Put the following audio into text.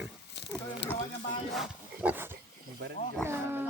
Ito yung ginawa niyang bahay, oh.